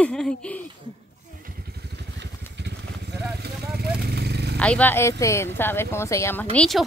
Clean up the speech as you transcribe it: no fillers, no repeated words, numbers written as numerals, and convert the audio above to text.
Ahí va, ¿sabes cómo se llama? Nicho.